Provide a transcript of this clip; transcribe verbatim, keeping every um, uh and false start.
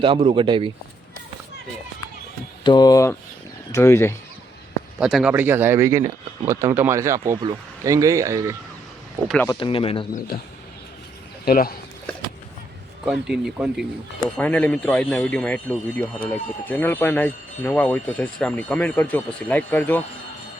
આબરૂ કઢાવી તો જોયું જાય. પતંગ આપણે ક્યાં સાહેબ ગઈ ને? પતંગ તમારે છે આ પોપલો ક્યાં ગઈ? આવી ગઈ. પોપલા પતંગને મહેનત મળતા. ચલો, કન્ટિન્યુ કન્ટિન્યુ. તો ફાઇનલી મિત્રો, આજના વિડીયોમાં એટલું. વિડીયો સારો લાગ્યો તો ચેનલ પર નવા હોય તો જય શ્રી રામની કમેન્ટ કરજો, પછી લાઇક કરજો.